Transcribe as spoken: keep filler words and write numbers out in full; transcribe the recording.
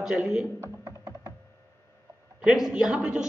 चलिए फ्रेंड्स, यहाँ पे जो।